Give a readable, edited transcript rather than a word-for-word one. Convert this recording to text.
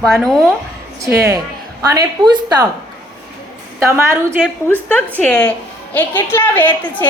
આપવાનું છે. અને પુસ્તક, તમારું જે પુસ્તક છે એ કેટલા વેત છે?